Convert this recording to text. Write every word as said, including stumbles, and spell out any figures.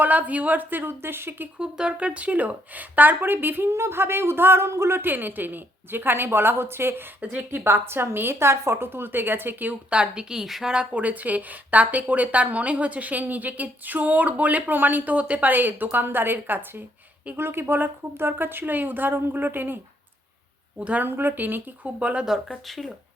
বলা ভিউয়ার্সদের উদ্দেশ্যে কি খুব দরকার ছিল? তারপরে বিভিন্নভাবে উদাহরণগুলো টেনে টেনে, যেখানে বলা হচ্ছে যে একটি বাচ্চা মেয়ে তার ফটো তুলতে গেছে, কেউ তার দিকে ইশারা করেছে, তাতে করে তার মনে হয়েছে সে নিজেকে চোর বলে প্রমাণিত হতে পারে দোকানদারের কাছে। এগুলো কি বলার খুব দরকার ছিল? এই উদাহরণগুলো টেনে, উদাহরণগুলো টেনে কি খুব বলা দরকার ছিল?